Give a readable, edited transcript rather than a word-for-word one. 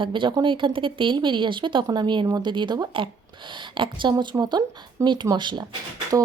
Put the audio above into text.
থাকবে। যখন এখান থেকে তেল বেরিয়ে আসবে তখন আমি এর মধ্যে দিয়ে দেবো এক চামচ মতন মিট মশলা। তো।